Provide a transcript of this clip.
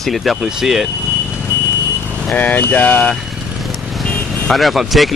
To definitely see it. And I don't know if I'm taking